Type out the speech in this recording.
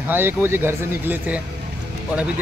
हाँ, 1 बजे घर से निकले थे और अभी।